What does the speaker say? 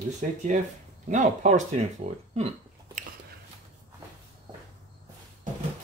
Is this ATF? No, power steering fluid.